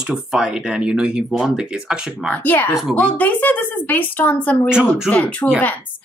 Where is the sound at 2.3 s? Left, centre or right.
Left.